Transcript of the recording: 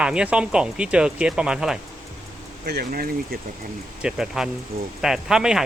เนี้ยซ่อมกล่องพี่เจอเคสประมาณเท่าไหร่ ก็อย่างน้อยนี่มี7-8 พัน 7-8 พัน ถูก แต่ถ้าไม่หาย